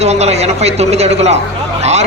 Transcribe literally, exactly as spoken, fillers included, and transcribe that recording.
వందల ఎనభై తొమ్మిది అడుగుల ఆరు.